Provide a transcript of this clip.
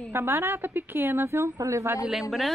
Tá barata pequena, viu? Pra levar de lembrança.